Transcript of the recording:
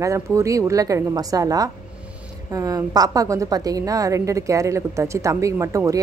அதான் பூரி, உருளைக்கிழங்கு மசாலா. பாப்பாவுக்கு வந்து பார்த்திங்கன்னா 2 கேரியரில் கொடுத்தாச்சு. தம்பிக்கு மட்டும் ஒரே.